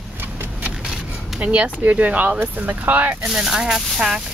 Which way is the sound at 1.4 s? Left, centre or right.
Right.